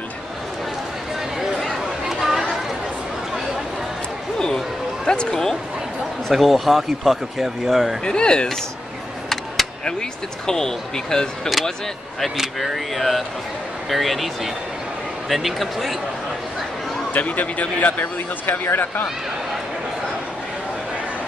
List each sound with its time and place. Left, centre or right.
2.0 s chatter: centre
5.0 s speech: left
6.3 s speech: centre
8.0 s speech: left
9.8 s speech: centre
12.5 s speech: centre
17.1 s speech: left
18.0 s speech: left